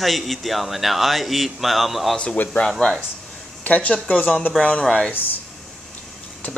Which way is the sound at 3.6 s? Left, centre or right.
Left.